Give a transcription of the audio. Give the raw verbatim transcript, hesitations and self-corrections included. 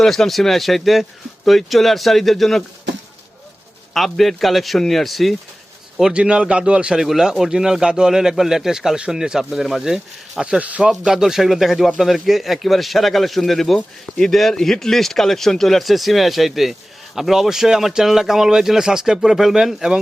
চলে আসলাম সীমায় শাড়িতে। তো এই চলে আসছে ঈদের জন্য আপডেট কালেকশন নিয়ে আসছি, অরিজিনাল গাদোয়াল শাড়িগুলা। অরিজিনাল গাদোয়ালের একবার লেটেস্ট কালেকশন নিয়েছে আপনাদের মাঝে। আচ্ছা, সব গাদোয়াল শাড়িগুলো দেখা দিব আপনাদেরকে, একেবারে সেরা কালেকশন দিয়ে দিব। ঈদের hit list collection চলে আসছে সীমায়া শাড়িতে। আপনারা অবশ্যই আমার চ্যানেলটা কামাল ভাই চ্যানেল সাবস্ক্রাইব করে ফেলবেন এবং।